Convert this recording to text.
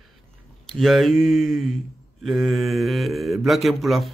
Il y a eu le Black Pull.